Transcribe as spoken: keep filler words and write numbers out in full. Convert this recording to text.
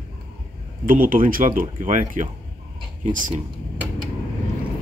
do motor ventilador, que vai aqui, ó, aqui em cima.